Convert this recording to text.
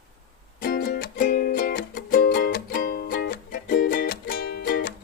(no speech)